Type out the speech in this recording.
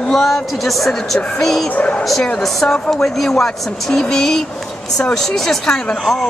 Love to just sit at your feet, share the sofa with you, watch some TV. So she's just kind of an all.